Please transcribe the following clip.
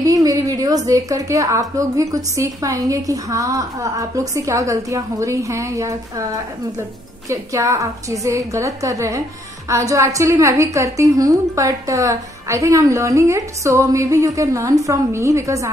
भी मेरी वीडियोस देख करके आप लोग भी कुछ सीख पाएंगे कि हाँ आप लोग से क्या गलतियां हो रही हैं या मतलब क्या आप चीजें गलत कर रहे हैं, जो एक्चुअली मैं भी करती हूँ, but I think I am learning it, so maybe you can learn from me because I